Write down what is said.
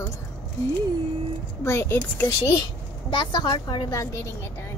But it's gushy. That's the hard part about getting it done.